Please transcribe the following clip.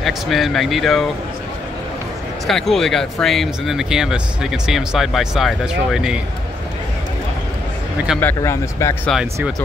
X-Men, Magneto. It's kind of cool. They got frames and then the canvas. So you can see them side by side. That's really neat. I'm gonna come back around this back side and see what's